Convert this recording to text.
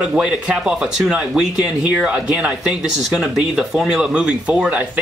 A way to cap off a two-night weekend here. Again, I think this is going to be the formula moving forward. I think